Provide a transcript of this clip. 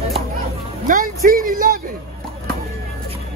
1911.